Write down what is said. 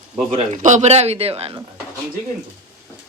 ભભરાવી દે. ભભરાવી દેવાનું. સમજી ગઈ ને તું?